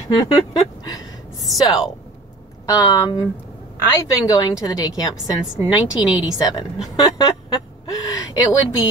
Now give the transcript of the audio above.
So, I've been going to the day camp since 1987. It would be